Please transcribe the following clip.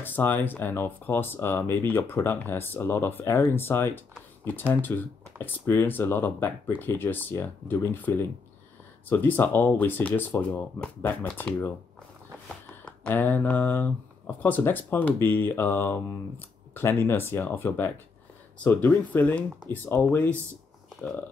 Size, and of course maybe your product has a lot of air inside, you tend to experience a lot of bag breakages, yeah, during filling. So these are all wastages for your bag material. And of course, the next point will be cleanliness, yeah, of your bag. So during filling, it's always